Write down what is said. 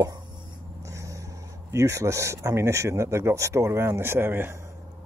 Useless ammunition that they've got stored around this area.